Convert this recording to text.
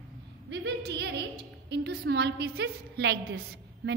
We will tear it into small pieces like this.